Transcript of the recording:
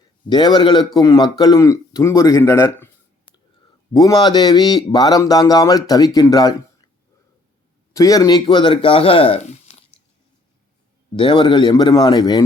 தேவர்களுக்கும் மக்களும் துன்புறுகின்றனர். பூமாதேவி பாரம் தாங்காமல் தவிக்கின்றாள். துயர் நீக்குவதற்காக தேவர்கள் எம்பெருமானை.